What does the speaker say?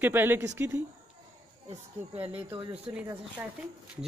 के पहले किसकी थी? इसके पहले तो जो सुनीता सिस्टर थी।